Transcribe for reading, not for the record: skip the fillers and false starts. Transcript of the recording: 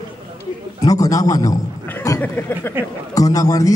No, con agua no. Con aguardiente.